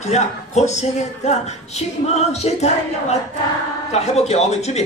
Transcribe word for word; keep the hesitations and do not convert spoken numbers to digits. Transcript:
그냥 고생했다 힘없이 달려왔다. 자, 해볼게요. 어머니 준비.